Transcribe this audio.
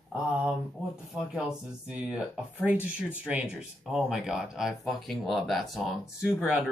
What the fuck else is the Afraid to Shoot Strangers? Oh my god, I fucking love that song. Super